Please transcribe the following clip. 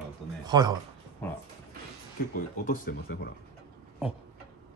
うとね、はいはい。ほら、結構落としてますね、ほら。あ。